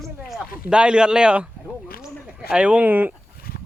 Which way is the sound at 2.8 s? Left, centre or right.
Right.